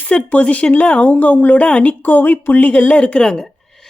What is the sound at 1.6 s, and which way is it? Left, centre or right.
Speech, left.